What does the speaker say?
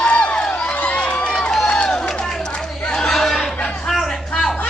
พูดได้ภาษาเกาหลีอะอย่างข้าวเนี่ยข้าว